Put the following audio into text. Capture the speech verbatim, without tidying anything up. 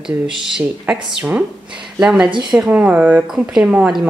De chez Action. Là, on a différents euh, compléments alimentaires.